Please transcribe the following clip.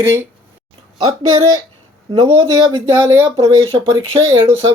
ಆತ್ಮೀಯರೇ, ನವೋದಯ ವಿದ್ಯಾಲಯ ಪ್ರವೇಶ ಪರೀಕ್ಷೆ ಎರಡು.